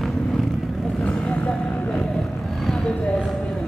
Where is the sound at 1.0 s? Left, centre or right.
Left.